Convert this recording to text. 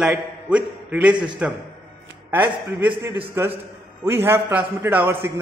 Light with relay system. As previously discussed, we have transmitted our signal.